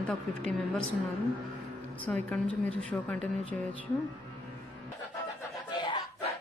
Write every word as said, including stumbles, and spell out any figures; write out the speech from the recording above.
ఒక fifty members ఉన్నారు. So ఇక్కడ నుంచి మీరు షో కంటిన్యూ చేయొచ్చు.